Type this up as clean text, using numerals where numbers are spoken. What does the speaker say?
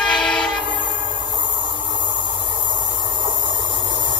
(no speech)